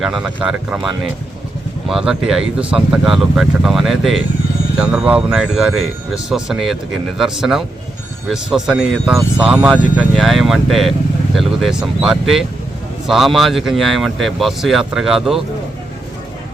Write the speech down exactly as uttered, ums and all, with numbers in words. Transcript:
గణన కార్యక్రమాన్ని మొదటి ఐదు సంతకాలు పెట్టడం అనేది చంద్రబాబు నాయుడు గారి విశ్వసనీయతకి నిదర్శనం. విశ్వసనీయత, సామాజిక న్యాయం అంటే తెలుగుదేశం పార్టీ. సామాజిక న్యాయం అంటే బస్సు యాత్ర కాదు.